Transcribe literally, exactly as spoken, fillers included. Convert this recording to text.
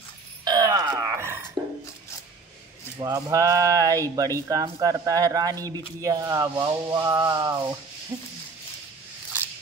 वाह भाई, बड़ी काम करता है रानी बिटिया, वाह वाह।